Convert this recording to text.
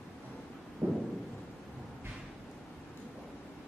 (no speech)